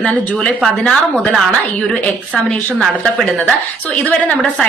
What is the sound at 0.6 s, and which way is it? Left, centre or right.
A woman's voice, centre.